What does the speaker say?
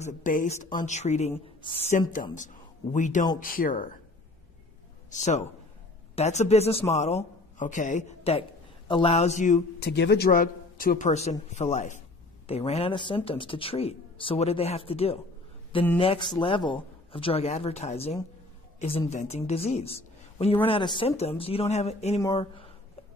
Based on treating symptoms. We don't cure. So that's a business model, okay, that allows you to give a drug to a person for life. They ran out of symptoms to treat. So what did they have to do? The next level of drug advertising is inventing disease. When you run out of symptoms, you don't have any more.